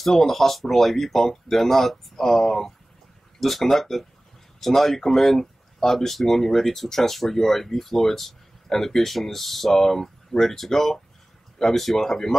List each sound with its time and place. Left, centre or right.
0.0 s speech: centre